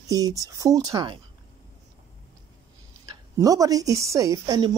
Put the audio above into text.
It full time. Nobody is safe anymore.